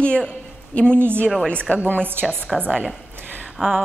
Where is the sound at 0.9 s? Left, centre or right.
Right.